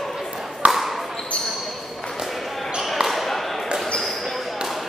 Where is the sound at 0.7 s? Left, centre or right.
Centre.